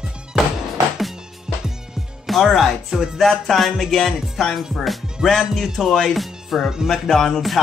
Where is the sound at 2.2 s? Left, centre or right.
Centre.